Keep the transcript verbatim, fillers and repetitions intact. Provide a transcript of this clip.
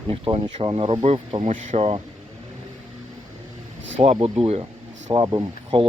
Ніхто нічого не робив, тому що слабо дує, слабим холодним.